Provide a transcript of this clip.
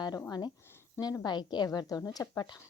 అని నేను బైక్ ఎవరితోనూ చెప్పటం.